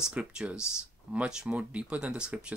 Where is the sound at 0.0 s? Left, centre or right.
Centre.